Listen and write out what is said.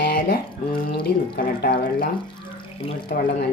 മേലെ മൂടി നിൽക്കണം കേട്ടോ. വെള്ളം നമ്മളെടുത്ത വെള്ളം.